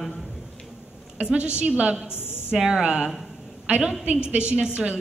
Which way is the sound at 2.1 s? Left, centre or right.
Left.